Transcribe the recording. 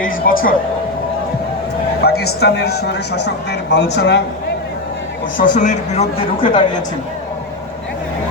23 বছর পাকিস্তানের স্বৈরশাসকদের বঞ্চনা ও শোষণের বিরুদ্ধে রুখে দাঁড়িয়েছিল।